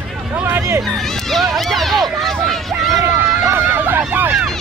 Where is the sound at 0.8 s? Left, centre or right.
Centre.